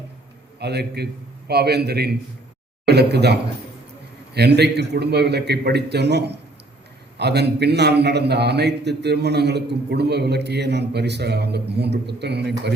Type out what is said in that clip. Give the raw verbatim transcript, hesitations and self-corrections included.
அதற்கு பாவேந்தரின் விளக்கு தான். என்றைக்கு குடும்ப விளக்கை படித்தேனோ அதன் பின்னால் நடந்த அனைத்து திருமணங்களுக்கும் குடும்ப விளக்கையே நான் பரிச அந்த மூன்று புத்தகங்களையும் பரிசு.